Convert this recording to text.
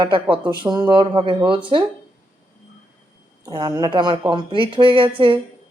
কত সুন্দরভাবে হয়েছে। রান্নাটা আমার কমপ্লিট হয়ে গেছে।